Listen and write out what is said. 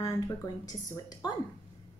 And we're going to sew it on.